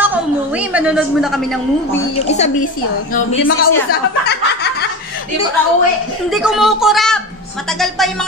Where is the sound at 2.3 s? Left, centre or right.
Centre.